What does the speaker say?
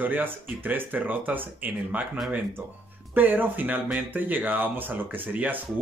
Victorias y 3 derrotas en el magno evento. Pero finalmente llegábamos a lo que sería su